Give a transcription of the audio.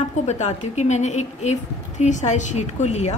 आपको बताती हूँ कि मैंने एक A3 size sheet को लिया।